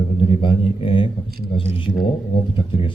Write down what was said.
여러분들이 많이 관심 가져주시고 응원 부탁드리겠습니다.